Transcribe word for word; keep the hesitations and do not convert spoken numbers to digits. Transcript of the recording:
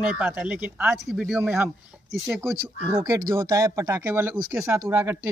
नहीं पाता है। लेकिन आज की वीडियो में हम इसे कुछ रॉकेट जो होता है पटाखे वाले उसके साथ उड़ाकर।